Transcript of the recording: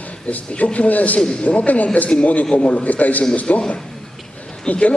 ¿Yo qué voy a decir? Yo no tengo un testimonio como lo que está diciendo este hombre. ¿Y qué es lo